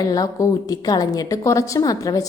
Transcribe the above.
വെള്ളമൊക്കെ ഊറ്റി കളഞ്ഞിട്ട് കുറച്ച് മാത്രമേ.